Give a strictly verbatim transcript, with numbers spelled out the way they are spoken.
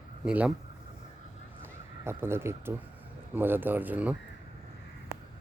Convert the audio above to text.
নিলাম আপনাদেরকে একটু মজা দেওয়ার জন্য।